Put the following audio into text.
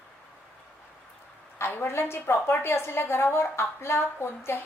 आईवडिलांची प्रॉपर्टी असलेल्या घरावर आपला कोणत्याही